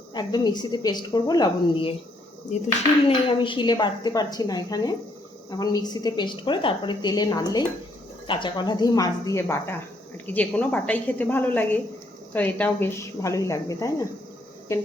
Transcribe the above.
একদম মিক্সিতে পেস্ট করব লবণ দিয়ে। যেহেতু শিল নেই, আমি শিলে বাটতে পারছি না এখানে, এখন মিক্সিতে পেস্ট করে তারপরে তেলে নাড়লেই কাঁচা কলা দিয়ে মাছ দিয়ে বাটা আর কি, যে কোনো বাটাই খেতে ভালো লাগে, তো এটাও বেশ ভালোই লাগবে, তাই না?